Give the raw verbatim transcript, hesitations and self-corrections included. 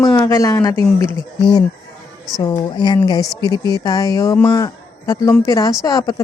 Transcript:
Mga kailangan nating bilhin. So, ayan guys, pili-pili tayo. Mga tatlong piraso, apat na.